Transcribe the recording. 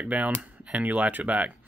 Down and you latch it back.